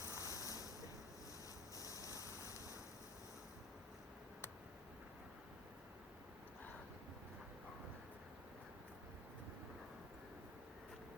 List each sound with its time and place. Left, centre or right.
0.0 s ocean: left
1.8 s waves: left